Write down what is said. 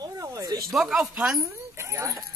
Bock auf Pansen? Ja.